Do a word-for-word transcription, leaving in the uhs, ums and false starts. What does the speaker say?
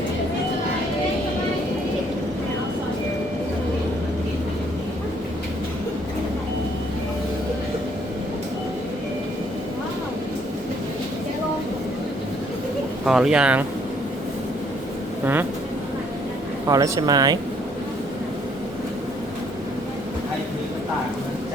พอหรือยัง หืม พอแล้วใช่ไหม ใครถือกระต่ายคนนั้น